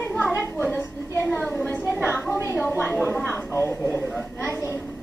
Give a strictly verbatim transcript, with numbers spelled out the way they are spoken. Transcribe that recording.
锅还在滚的时间呢，我们先拿后面有碗，好不好？没关系。